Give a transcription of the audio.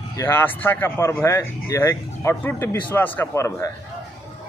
यह आस्था का पर्व है, यह एक अटूट विश्वास का पर्व है।